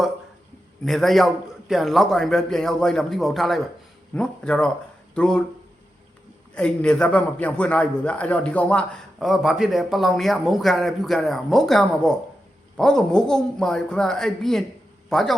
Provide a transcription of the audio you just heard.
နေသက်ရောက်ပြန်လောက်ကိုင်ပဲပြန်ရောက်သွားပြီလားမသိပါဘူးထားလိုက်ပါနော်။အဲကြတော့သူတို့အဲ့နေသက်ဘက်မှာပြန်ဖွင့်ထားပြီပေါ့ဗျာ။အဲကြောင့်ဒီကောင်ကဘာဖြစ်တယ်ပလောင်တွေကအမုန်းခံရတယ်ပြုခံရတယ်မုန်းခံမှာပေါ့။ဘာလို့ဆိုမိုးကုတ်မှာခင်ဗျအဲ့ပြီးရင်ဘာကြောင့်